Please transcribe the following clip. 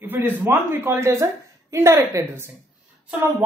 If it is 1, we call it as an indirect addressing. So now